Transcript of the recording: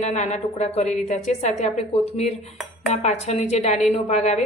નાના ટુકડા કરી લીધા છે. સાથે આપણે કોથમીરના પાછળની જે ડાળીનો ભાગ આવે.